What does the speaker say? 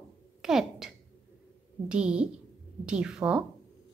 cat. D, D for